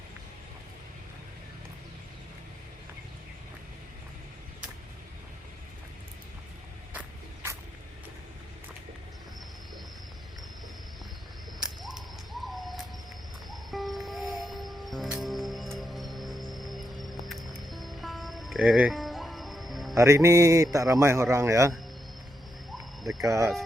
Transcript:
Okey. Hari ini tak ramai orang ya. Dekat.